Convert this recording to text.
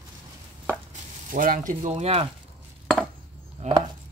Qua lăng Shingu nha. Đó.